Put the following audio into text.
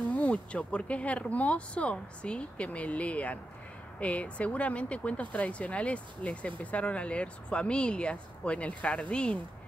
Mucho, porque es hermoso, ¿sí?, que me lean. Seguramente cuentos tradicionales les empezaron a leer sus familias o en el jardín.